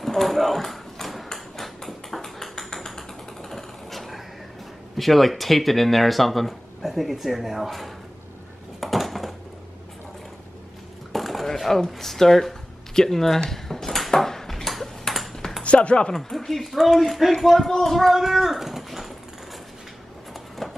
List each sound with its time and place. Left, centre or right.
0.0 s a sound: centre
4.9 s speech: centre
8.8 s dishes: centre
11.1 s a sound: centre
11.5 s speech: centre
13.4 s ping: centre
15.6 s speech: left
16.1 s speech: centre